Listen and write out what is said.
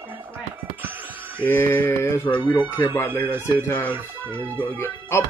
That's right. Yeah, that's right. We don't care about late night save times. And it's gonna get up.